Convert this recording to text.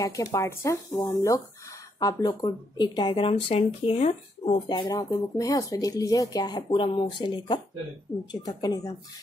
क्या क्या पार्ट्स हैं वो हम लोग आप लोग को एक डायग्राम सेंड किए हैं, वो डायग्राम आपके बुक में है, उसमें देख लीजिएगा क्या है पूरा मुंह से लेकर नीचे तक का निज़ाम।